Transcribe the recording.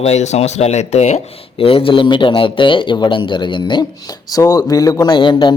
65 సంవత్సరాలు అయితే age limit అని అయితే ఇవ్వడం జరిగింది. సో వీళ్ళు కూడా ఏంటంటే.